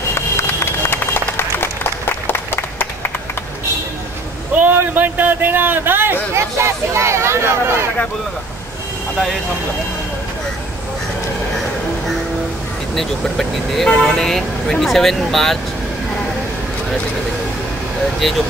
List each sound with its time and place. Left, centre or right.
0.1 s run: left
4.6 s a man's voice: right
6.3 s speech: right
9.1 s speech: centre
12.9 s speech: centre
18.2 s speech: centre